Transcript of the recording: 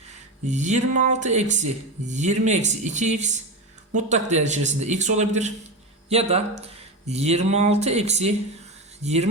26 eksi 20 eksi 2x mutlak değer içerisinde x olabilir. Ya da 26 eksi 20.